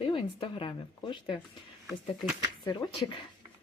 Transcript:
Гривень 100 грамів коштує ось такий сирочок.